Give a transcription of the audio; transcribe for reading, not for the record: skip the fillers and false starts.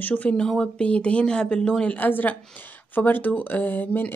نشوف ان هو بيدهنها باللون الأزرق، فبرضو من.